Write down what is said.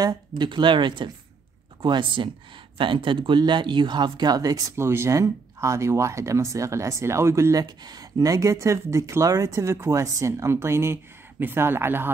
Declarative question، فأنت تقول له you have got the explosion. هذه واحدة من صيغ الأسئلة. أو يقول لك negative declarative question، انطيني مثال على.